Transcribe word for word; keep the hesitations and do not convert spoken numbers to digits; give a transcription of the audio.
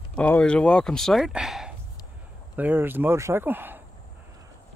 Always a welcome sight. There's the motorcycle.